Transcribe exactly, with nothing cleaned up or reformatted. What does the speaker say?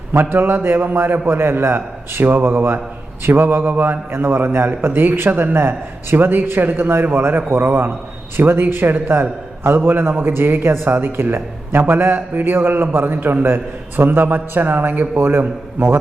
മറ്റുള്ള ദേവന്മാരെ പോലെയല്ല ശിവഭഗവാൻ. ശിവഭഗവാൻ എന്ന് പറഞ്ഞാൽ ഇപ്പം ദീക്ഷ തന്നെ, ശിവദീക്ഷ എടുക്കുന്നവർ വളരെ കുറവാണ്. ശിവദീക്ഷ എടുത്താൽ അതുപോലെ നമുക്ക് ജീവിക്കാൻ സാധിക്കില്ല. ഞാൻ പല വീഡിയോകളിലും പറഞ്ഞിട്ടുണ്ട്, സ്വന്തം അച്ഛനാണെങ്കിൽ പോലും മുഖ.